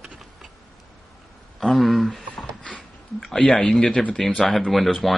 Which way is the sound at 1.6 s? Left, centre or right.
Centre.